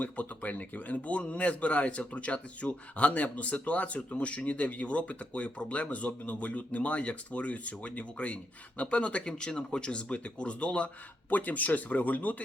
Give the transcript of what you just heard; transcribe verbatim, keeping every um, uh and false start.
Потопельників. Ен Бе У не збирається втручатися в цю ганебну ситуацію, тому що ніде в Європі такої проблеми з обміном валют немає, як створюють сьогодні в Україні. Напевно, таким чином хочуть збити курс долара, потім щось врегульнути.